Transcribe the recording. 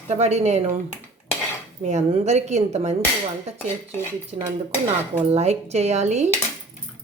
కష్టపడి నేను మీ అందరికీ ఇంత మంచి వంట చేసి చూపించినందుకు నాకు లైక్ చేయాలి.